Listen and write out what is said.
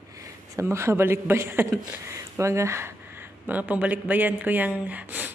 Sa mga balikbayan, mga pangbalikbayan ko yung.